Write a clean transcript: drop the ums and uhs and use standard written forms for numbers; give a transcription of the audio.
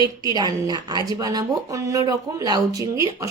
একটি রান্না। আজ বানাবো অন্যরকম লাউ চিংড়ির।